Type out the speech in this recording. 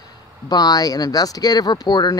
by an investigative reporter.